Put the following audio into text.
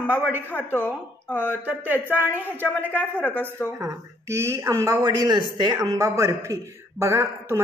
आंबावडी खातो, तर त्याचा आणि ह्याच्यामध्ये काय फरक असतो? हां, ती आंबावडी नसते, आंबा बर्फी. बघा तुम्हाला.